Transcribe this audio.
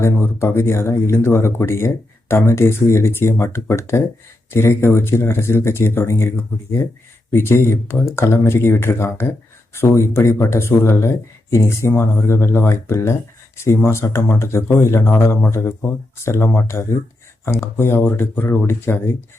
அதன் ஒரு பகுதியாக தான் எழுந்து வரக்கூடிய தமிழ் தேசிய எழுச்சியை மட்டுப்படுத்த திரைக்கவர்ச்சியில் அரசியல் கட்சியை தொடங்கியிருக்கக்கூடிய விஜய் இப்போ களமிறக்கி விட்டுருக்காங்க. ஸோ இப்படிப்பட்ட சூழலில் இனி சீமான் அவர்கள் வெல்ல வாய்ப்பில்லை. சீமான் சட்டமன்றத்துக்கோ இல்லை நாடாளுமன்றத்துக்கோ செல்ல மாட்டார். அங்கே போய் அவருடைய குரல் ஒலிக்காது.